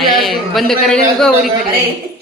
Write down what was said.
बंद करायला गं वरी खाली.